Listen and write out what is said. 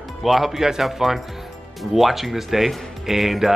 Well, I hope you guys have fun watching this day, and